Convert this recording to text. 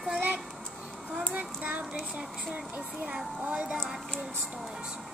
Comment down the section if you have all the Hot Wheels toys.